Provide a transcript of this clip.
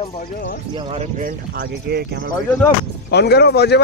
ये हमारे फ्रेंड आगे के कैमरा ऑन करो।